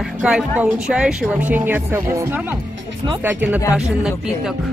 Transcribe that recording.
Кайф получаешь и вообще не от того. Кстати, Наташин напиток.